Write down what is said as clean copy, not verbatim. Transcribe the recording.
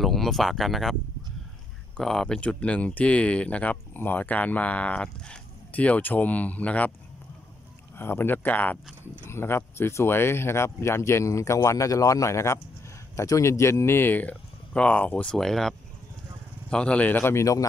หลงมาฝากกันนะครับ ก็เป็นจุดหนึ่งที่นะครับเหมาะกับการมา เที่ยวชมนะครับ บรรยากาศ นะครับสวยๆนะครับ ยามเย็นกลางวันน่าจะร้อนหน่อยนะครับ แต่ช่วงเย็นๆนี่ก็โหสวยนะครับ ท้องทะเลแล้วก็มีนก